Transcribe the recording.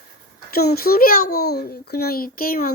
좀 수리하고 그냥 이 게임.